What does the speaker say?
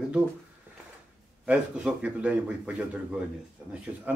Веду, а этот кусок мне куда-нибудь пойдет в другое место. Значит,